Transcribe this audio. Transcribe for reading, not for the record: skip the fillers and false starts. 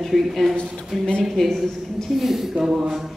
And in many cases continue to go on.